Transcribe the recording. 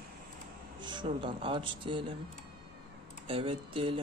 Şuradan aç diyelim. Evet diyelim.